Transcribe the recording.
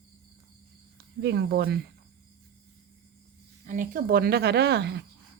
วิ่งบน อันนี้คือบนเด้อค่ะเด้อ